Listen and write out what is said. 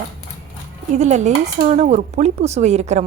இதில் லேசான ஒரு புளிப்பு சுவை இருக்கிற.